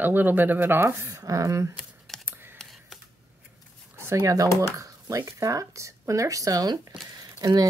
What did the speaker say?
A little bit of it off. So yeah, they'll look like that when they're sewn. And then